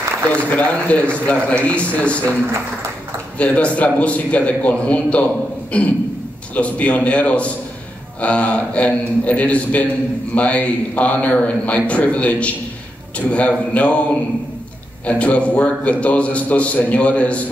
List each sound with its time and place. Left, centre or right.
0.4 s a man's voice: left
3.3 s a man's voice: left
15.0 s a man's voice: left